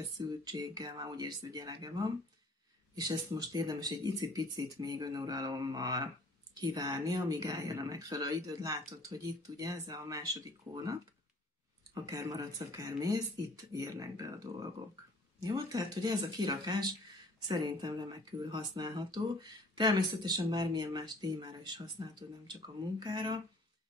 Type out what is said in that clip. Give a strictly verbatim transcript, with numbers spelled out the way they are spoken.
Feszültséggel, már úgy érzi, hogy elege van, és ezt most érdemes egy icipicit még önuralommal kivárni, amíg eljön a megfelelő időd. Látod, hogy itt ugye ez a második hónap, akár maradsz, akár mész, itt érnek be a dolgok. Jó, tehát, hogy ez a kirakás szerintem remekül használható. Természetesen bármilyen más témára is használható, nem csak a munkára.